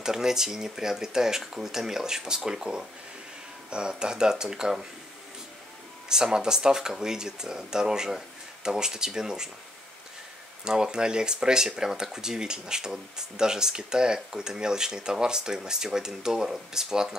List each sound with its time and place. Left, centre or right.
0.0 s speech: centre
6.0 s speech: centre
10.6 s speech: centre